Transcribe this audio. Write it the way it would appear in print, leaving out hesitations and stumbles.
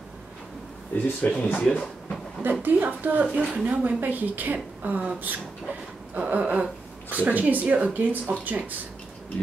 Is he scratching his ears? That day after ear canal went back, he kept scratching his ear against objects.